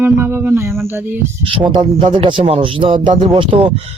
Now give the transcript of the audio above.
আমার মা বাবা নাই, আমার দাদি আছে। দাদির কাছে মানুষ। দাদির বয়স তো